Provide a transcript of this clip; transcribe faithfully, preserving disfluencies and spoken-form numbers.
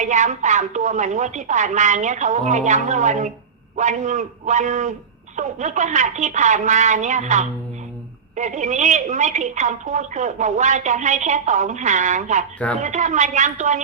ย้ำสามตัวเหมือนงวดที่ผ่านมาเนี่ยเขามาย้ำเมื่อวันวันวันศุกร์หรือพฤหัสที่ผ่านมาเนี่ยค่ะ อืม แต่ทีนี้ไม่ผิดคำพูดคือบอกว่าจะให้แค่สองหางค่ะ ครับ คือถ้ามาย้ำตัว